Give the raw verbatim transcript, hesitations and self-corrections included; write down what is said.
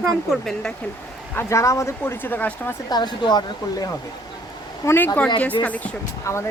Confirm করবেন। দেখেন। আর যারা আমাদের পরিচিত কাস্টমার আছে, তারা শুধু অর্ডার করলেই হবে। তাদের অনেক gorgeous address collection. আমাদের।